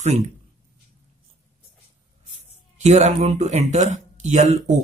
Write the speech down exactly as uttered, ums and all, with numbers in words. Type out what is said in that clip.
String. Here I'm going to enter L O.